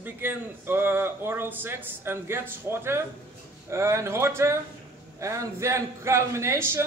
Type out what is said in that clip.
Begin oral sex and gets hotter and hotter, and then culmination.